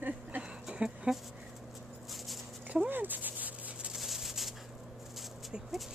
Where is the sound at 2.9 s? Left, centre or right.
Right.